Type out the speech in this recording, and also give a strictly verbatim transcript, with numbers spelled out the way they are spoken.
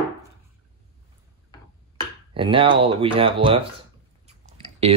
And now all that we have left